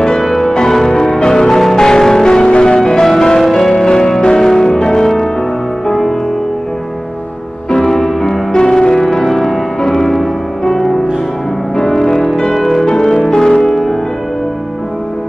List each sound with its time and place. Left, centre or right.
0.0 s music: centre
1.6 s change ringing: centre
3.7 s music: centre
5.9 s music: centre
7.7 s music: centre
8.5 s music: centre
9.3 s music: centre